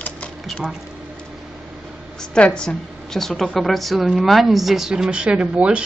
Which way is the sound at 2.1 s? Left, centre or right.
Centre.